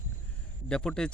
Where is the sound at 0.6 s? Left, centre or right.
Centre.